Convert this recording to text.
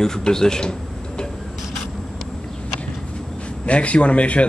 Neutral position. Next, you want to make sure